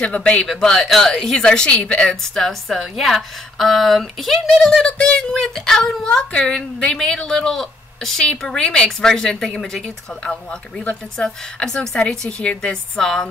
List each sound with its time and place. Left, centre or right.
0.0 s speech: centre
0.5 s speech: centre
2.3 s a woman's voice: centre